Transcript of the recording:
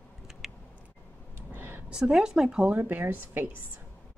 So there's my polar bear's face.